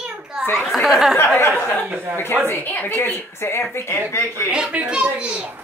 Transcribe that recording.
Say, hey, Mackenzie, Mackenzie, say Aunt Vicky. Aunt Vicky. Aunt Vicky.